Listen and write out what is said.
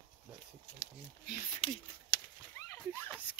That's it.